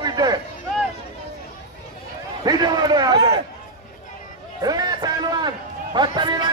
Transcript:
पीछे पीछे बैठो यहाँ से। ए पहलवान बदतमीज।